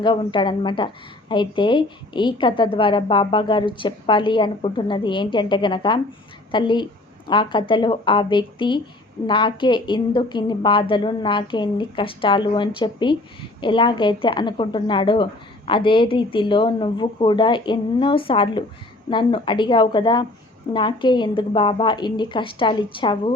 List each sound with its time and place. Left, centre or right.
0.0 s a woman's voice: left